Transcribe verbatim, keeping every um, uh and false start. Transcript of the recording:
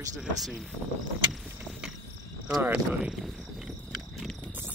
Here's the hissing. All right, buddy.